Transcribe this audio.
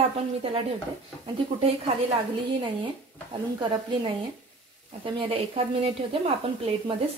आपण मी त्याला ठेवते आणि ती कुठेही खाली लागलीही नाही आहे, खालून करपली नाही आहे. आता मी याला एखाद मिनिट ठेवते, मग आपण प्लेटमध्ये.